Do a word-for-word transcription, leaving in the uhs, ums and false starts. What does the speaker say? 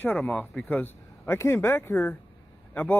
Shut them off because I came back here about.